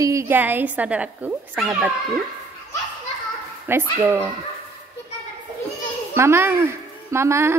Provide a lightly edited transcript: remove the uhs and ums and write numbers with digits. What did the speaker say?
Guys, saudaraku, sahabatku. Let's go. Mama, Mama.